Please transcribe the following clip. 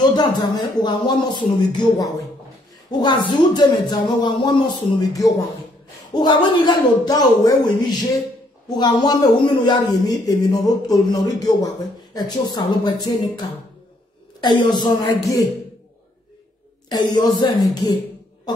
Odan da mwẹ, u gha wan ọmọ sunu vbe igie owa wẹ. U gha zẹ ude mwẹ da mwẹ, u gha wan ọmọ sunu vbe igie owa wẹ. U gha wẹ ne I gha la odaro wẹ wẹ emwi ye, u gha wan mẹ, u miẹn ne u ya rhie emwi ne ọ rre igie owa wẹ, ẹtin Osanobua, ẹtin enikaro. Ẹi ọzọ na gie, ẹi ọzẹ mwẹ gie. Ọ